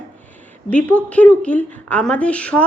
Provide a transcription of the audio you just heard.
বিপক্ষের উকিল আমাদের সব।